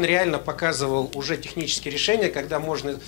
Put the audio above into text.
Реально показывал уже технические решения, когда можно.